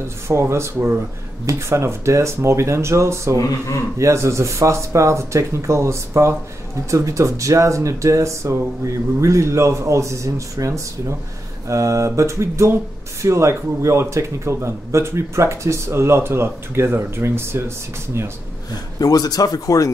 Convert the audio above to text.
The four of us were big fan of Death, Morbid Angel, so yeah, the fast part, the technical part, little bit of jazz in the Death, so we really love all these influence, you know. But we don't feel like we are a technical band, but we practice a lot, a lot together during 16 years. Yeah. It was it tough recording?